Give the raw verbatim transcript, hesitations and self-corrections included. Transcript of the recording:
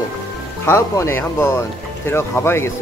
다음번에 한번 데려가 봐야겠어요.